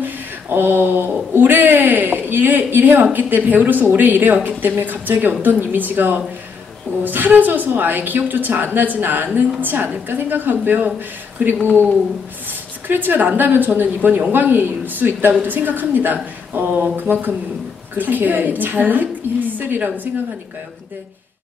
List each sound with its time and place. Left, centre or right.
0.0 s a woman's voice: right